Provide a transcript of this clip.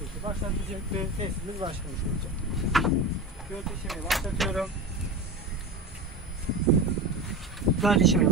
Başlatacak ve testimiz başlamış olacak. Görüntü işlemeyi başlatıyorum. Görüntü işlemeyi.